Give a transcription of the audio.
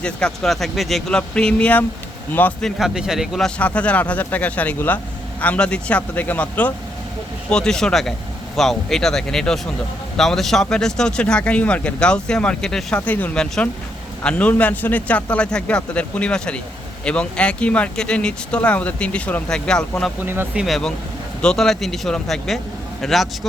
কাজ করা থাকবে, যেগুলো প্রিমিয়াম মসলিন খাদ্য শাড়ি, এগুলো 7000 8000 টাকার শাড়িগুলা আমরা দিচ্ছি আপনাদেরকে মাত্র 2500 টাকায়। ওয়াও, এটা দেখেন, এটাও সুন্দর। তো আমাদের শপ অ্যাড্রেসটা হচ্ছে ঢাকা নিউ মার্কেট, গাউসিয়া মার্কেটের সাথেই নূর ম্যানশন। আর নূর ম্যানশনের চারতলায় থাকবে আপনাদের পূর্ণিমা শাড়ি এবং একই মার্কেটের নিচতলায় আমাদের তিনটি শোরুম থাকবে, আলপনা, পূর্ণিমা, সিমা, এবং দোতলায় তিনটি শোরুম থাকবে রাজকো।